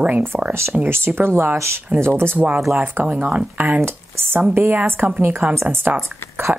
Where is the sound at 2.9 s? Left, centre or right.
Right.